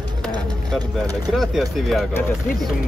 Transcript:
Per belle. Gratias tibi ago. Gratias tibi. Sum